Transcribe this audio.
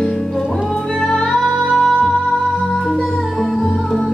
보면.